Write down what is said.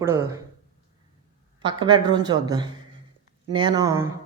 ఇప్పుడు పక్క బెడ్రూమ్ చూద్దాం. నేను.